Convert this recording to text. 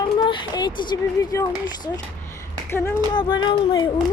Eğitici bir video olmuştur. Kanalıma abone olmayı unutmayın.